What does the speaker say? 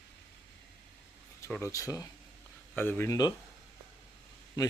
చూడొచ్చు. అది విండో. మీ.